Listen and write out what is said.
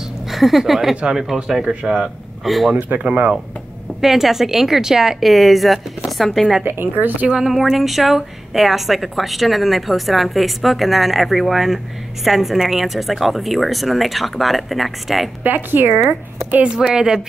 So anytime you post anchor chat, I'm the one who's picking them out. Fantastic. Anchor chat is something that the anchors do on the morning show. They ask like a question and then they post it on Facebook, and then everyone sends in their answers, like all the viewers, and then they talk about it the next day. Back here is where the